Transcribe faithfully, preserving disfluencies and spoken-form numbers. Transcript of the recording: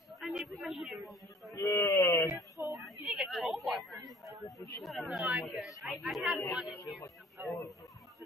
I need to put my hand. You need to get cold water. No, I'm good. I, I had one in here.